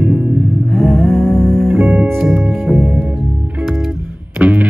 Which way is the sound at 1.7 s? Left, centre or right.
Right.